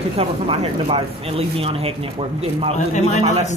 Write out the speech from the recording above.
To cover for my hack device and leave me on the hack network. Am I not?